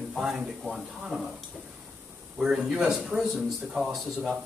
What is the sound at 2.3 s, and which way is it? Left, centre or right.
Speech, centre.